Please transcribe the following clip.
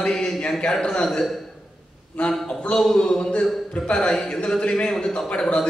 மாதிரி என் கேரக்டர் தான் அது. நான் அவ்வளவு வந்து ப்ரிப்பேர் ஆகி எந்த விதத்துலையுமே வந்து தப்பாயிடக்கூடாது.